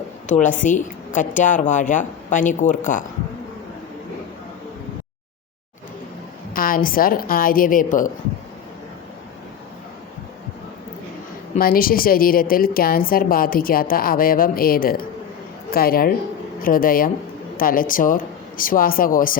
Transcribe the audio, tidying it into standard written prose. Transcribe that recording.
തുളസി, കറ്റാർവാഴ, പനിക്കൂർക്ക. ആൻസർ ആര്യവേപ്പ്. മനുഷ്യ ശരീരത്തിൽ ക്യാൻസർ ബാധിക്കാത്ത അവയവം ഏത്? കരൾ, ഹൃദയം, തലച്ചോർ, ശ്വാസകോശം.